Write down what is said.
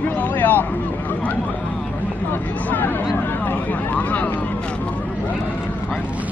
到位啊！